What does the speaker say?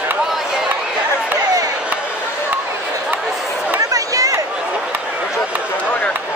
Oh, yeah. What about you?